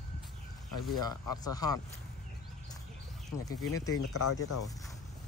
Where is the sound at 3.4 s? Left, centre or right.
Centre.